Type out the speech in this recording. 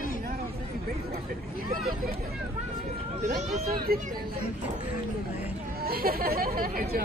Did I miss something?